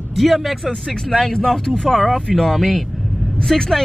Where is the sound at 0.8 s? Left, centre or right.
Centre.